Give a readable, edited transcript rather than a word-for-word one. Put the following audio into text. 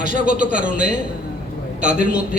ভাষাগত কারণে তাদের মধ্যে।